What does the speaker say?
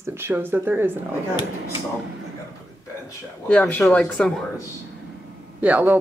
It shows that there is an elevator. They gotta do something. They gotta put a bench out. Well, Yeah, I'm sure like some. Course. Yeah, a little.